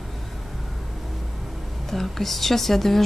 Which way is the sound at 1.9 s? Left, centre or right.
Centre.